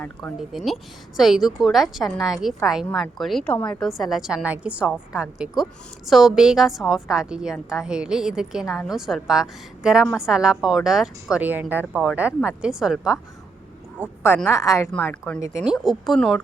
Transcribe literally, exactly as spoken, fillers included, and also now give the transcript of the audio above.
ಮಾಡ್ಕೊಂಡಿದ್ದೀನಿ. ಸೊ ಇದು ಕೂಡ ಚೆನ್ನಾಗಿ ಫ್ರೈ ಮಾಡ್ಕೊಳ್ಳಿ. ಟೊಮೆಟೊಸ್ ಎಲ್ಲ ಚೆನ್ನಾಗಿ ಸಾಫ್ಟ್ ಆಗಬೇಕು. ಸೊ ಬೇಗ ಸಾಫ್ಟ್ ಆಗಲಿ ಅಂತ ಹೇಳಿ ಇದಕ್ಕೆ ನಾನು ಸ್ವಲ್ಪ garam masala powder, coriander powder ಮತ್ತು ಸ್ವಲ್ಪ ಉಪ್ಪನ್ನು ಆ್ಯಡ್ ಮಾಡ್ಕೊಂಡಿದ್ದೀನಿ. ಉಪ್ಪು ನೋಡಿ.